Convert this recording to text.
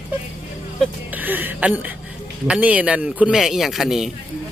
อันนี้นั่นคุณแม่อีหยังคะนี่?